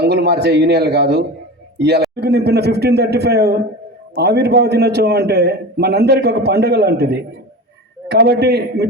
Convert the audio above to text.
రంగులు మార్చే యూనియన్లు కాదు. ఇవాళ నింపిన 1535 ఆవిర్భావ దినోత్సవం అంటే మనందరికీ ఒక పండుగ లాంటిది. కాబట్టి.